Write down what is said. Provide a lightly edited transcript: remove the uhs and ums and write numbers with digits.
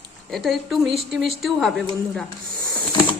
এটা একটু মিষ্টি মিষ্টিও হবে বন্ধুরা।